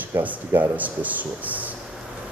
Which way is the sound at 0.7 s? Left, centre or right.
Right.